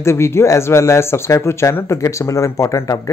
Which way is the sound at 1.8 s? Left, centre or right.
Left.